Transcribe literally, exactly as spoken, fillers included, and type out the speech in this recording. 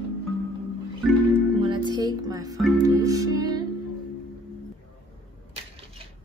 I'm gonna take my foundation.